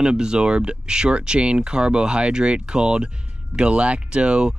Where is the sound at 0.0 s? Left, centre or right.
Centre.